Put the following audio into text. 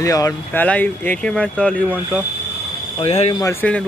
और पहला ही एक ही मैच था लीग 1 का। और यह मर्फी ने।